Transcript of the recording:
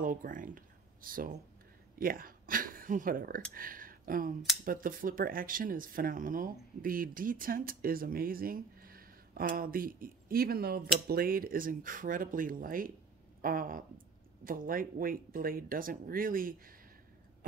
Grind. So yeah, whatever. But the flipper action is phenomenal. The detent is amazing. Even though the blade is incredibly light, the lightweight blade doesn't really